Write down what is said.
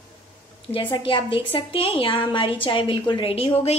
जैसा कि आप देख सकते हैं, यहाँ हमारी चाय बिल्कुल रेडी हो गई।